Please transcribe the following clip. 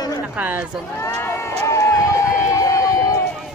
Naka-zoom.